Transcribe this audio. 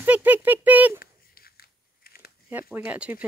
Pig, pig, pig, pig. Yep, we got two pigs.